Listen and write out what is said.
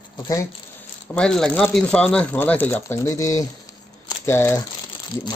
OK，咁喺另一邊廂咧，我咧就入定呢啲嘅葉問。